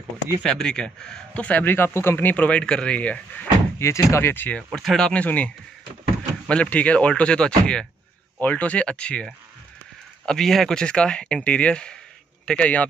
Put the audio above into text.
ये फैब्रिक है, तो फैब्रिक आपको कंपनी प्रोवाइड कर रही है, ये चीज़ काफ़ी अच्छी है। और थर्ड आपने सुनी, मतलब ठीक है, ऑल्टो से तो अच्छी है, ऑल्टो से अच्छी है। अब ये है कुछ इसका इंटीरियर, ठीक है। यहाँ।